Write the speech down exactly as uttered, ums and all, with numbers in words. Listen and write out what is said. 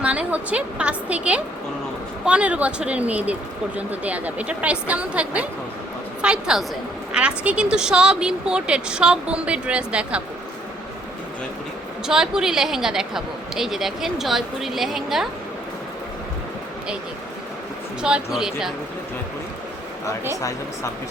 মানে হচ্ছে পাঁচ থেকে পনেরো বছর। পনেরো বছরের মেয়েদের পর্যন্ত দেয়া যাবে। এটার প্রাইস কেমন থাকবে? Five thousand. আর আজকে কিন্তু সব ইম্পোর্টেড, সব বোম্বে ড্রেস দেখাবো। জয়পুরি। জয়পুরি লেহেঙ্গা দেখাবো। এই যে দেখেন জয়পুরি লেহেঙ্গা, এই যে জয়পুরি এটা। জয়পুরি। আর এটা Okay. Size হবে ছাব্বিশ।